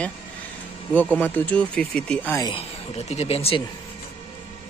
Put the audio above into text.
2,7 VVTi, berarti dia bensin.